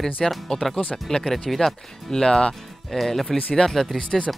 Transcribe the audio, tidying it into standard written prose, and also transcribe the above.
Diferenciar otra cosa, la creatividad, la felicidad, la tristeza.